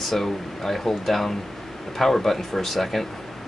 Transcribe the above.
So I hold down the power button for a second.